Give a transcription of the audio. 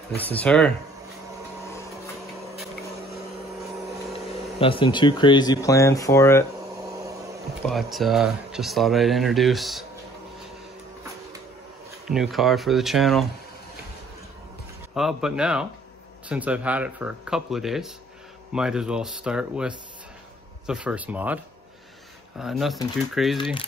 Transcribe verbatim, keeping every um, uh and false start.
This is her. Nothing too crazy planned for it, but uh, just thought I'd introduce new car for the channel. Uh, but now, since I've had it for a couple of days, might as well start with the first mod. Uh, nothing too crazy.